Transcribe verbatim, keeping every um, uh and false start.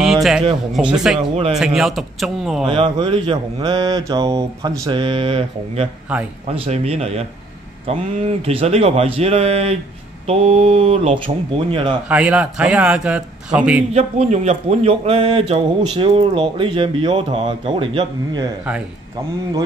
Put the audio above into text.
隻隻紅色好靚啊。情有獨鍾喎。係啊，佢呢隻紅咧就噴射紅嘅，係噴射面嚟嘅。咁其實呢個牌子咧都落重本㗎啦。係啦，睇下個後邊。咁一般用日本玉咧就好少落呢隻 Miyota 九零一五嘅。係。咁佢。